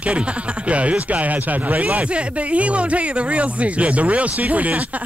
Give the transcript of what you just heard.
Kidding. Yeah, this guy has had a great life. He won't tell you the real secret. Yeah, the real secret is